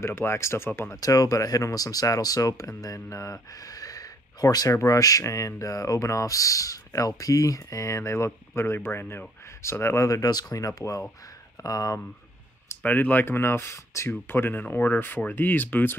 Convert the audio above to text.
Bit of black stuff up on the toe, but I hit them with some saddle soap and then horsehair brush and Obenauf's LP, and they look literally brand new. So that leather does clean up well. But I did like them enough to put in an order for these boots.